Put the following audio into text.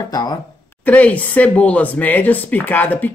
Tá, ó. 3 cebolas médias picada.